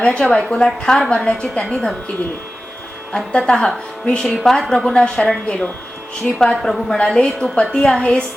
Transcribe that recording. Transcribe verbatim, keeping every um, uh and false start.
न्हाव्याच्या बायकोला ठार मारण्याची त्यांनी धमकी दिली. अंततः मी श्रीपाद प्रभूंना शरण गेलो. श्रीपाद प्रभू म्हणाले, तू पती आहेस.